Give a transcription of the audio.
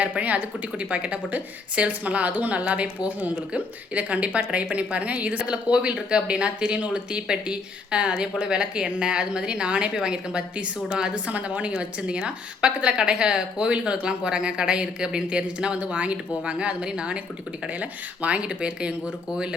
பண்ணி அது குட்டி குட்டி பாக்கெட்டாக போட்டு சேல்ஸ் பண்ணலாம். அதுவும் நல்லாவே போகும் உங்களுக்கு. இதை கண்டிப்பாக ட்ரை பண்ணி பாருங்கள். இது அதில் கோவில் இருக்குது அப்படின்னா திருநூல், தீப்பெட்டி, அதே போல் விளக்கு எண்ணெய், அது மாதிரி நானே போய் வாங்கியிருக்கேன். பத்தி சூடம் அது சம்மந்தமாக நீங்கள் வச்சுருந்தீங்கன்னா பக்கத்தில் கடைகள் கோவில்களுக்கெல்லாம் போகிறாங்க, கடை இருக்குது அப்படின்னு தெரிஞ்சிச்சுன்னா வந்து வாங்கிட்டு போவாங்க. அது மாதிரி நானே குட்டி குட்டி கடையில் வாங்கிட்டு போயிருக்கேன் எங்கள் ஊர் கோவிலில்.